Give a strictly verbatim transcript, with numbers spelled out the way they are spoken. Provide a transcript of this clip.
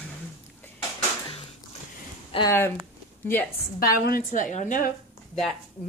Um, yes, but I wanted to let y'all know that.